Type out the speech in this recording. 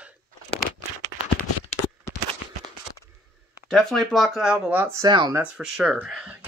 Definitely block out a lot of sound, that's for sure.